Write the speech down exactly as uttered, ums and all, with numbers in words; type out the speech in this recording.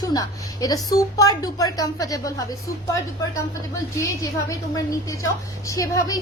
না, এটা super duper comfortable হবে, super duper comfortable. যে যেভাবে তোমরা নিতে চাও সেভাবেই।